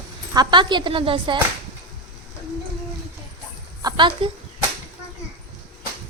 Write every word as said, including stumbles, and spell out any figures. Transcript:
அப்பாக்கு எத்தனை தோசை? அப்பாக்கு?